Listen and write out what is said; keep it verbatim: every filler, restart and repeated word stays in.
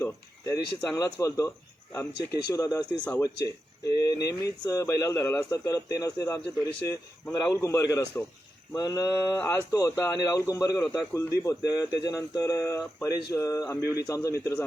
त्या दिवशी चांगलाच पळतो. आमचे केशवदादा असतील सावतचे, ते नेहमीच बैलाला धरायला असतात, करत ते नसते तर आमचे थोडेसे मग राहुल कुंभारकर असतो. पण आज तो होता आणि राहुल कुंभारकर होता, कुलदीप होते, त्याच्यानंतर परेश आंबिवलीचा आमचा मित्र.